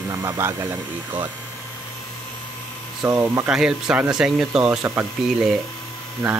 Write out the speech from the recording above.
Na mabagal ang ikot. So makahelp sana sa inyo to sa pagpili na.